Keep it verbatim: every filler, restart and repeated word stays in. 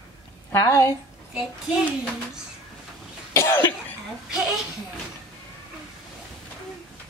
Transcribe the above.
Hi. The keys.